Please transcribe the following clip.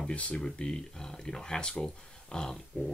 Obviously would be Haskell or.